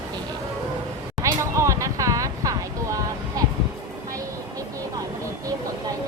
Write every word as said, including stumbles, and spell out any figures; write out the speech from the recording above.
ให้น้องออนนะคะ ขายตัวแท็กให้ให้พี่หน่อยพอดีพี่สนใจ